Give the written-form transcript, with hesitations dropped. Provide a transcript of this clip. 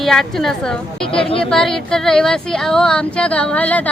याच नस. केडगेपार इथं रहिवासी आहो. आमच्या गावाला.